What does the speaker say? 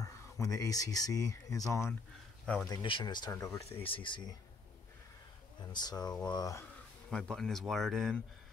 When the ACC is on, when the ignition is turned over to the ACC. And so my button is wired in.